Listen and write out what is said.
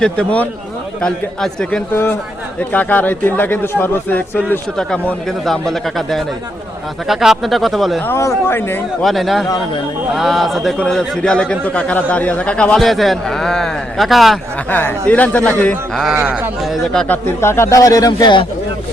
তেমন কালকে আজকে কিন্তু এই কাকার এই তিলটা কিন্তু সর্বোচ্চ 4100 টাকা মন কিন্তু দাম বলে, কাকা দেয় নাই। আচ্ছা কাকা, আপনারটা কত বলে? আমার কয় নেই। কয় নাই না? আচ্ছা দেখুন, এই সিরিয়ালে কিন্তু কাকারা দাঁড়িয়ে আছে। কাকা ভালো আছেন? কাকা তিল আনছেন নাকি? এই যে কাকার তিল, কাকার দাবার এরকম কে?